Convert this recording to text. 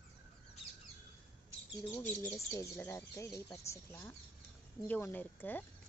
இதுவும் விரிகிற ஸ்டேஜில் தான் இருக்குது. இதையும் பறிச்சுக்கலாம். இங்கே ஒன்று இருக்குது.